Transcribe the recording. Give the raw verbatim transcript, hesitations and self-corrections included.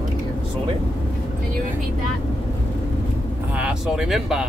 Sorry? Can you repeat that? Ah, so remember.